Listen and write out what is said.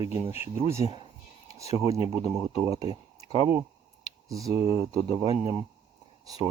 Дорогі наші друзі, сьогодні будемо готувати каву з додаванням солі.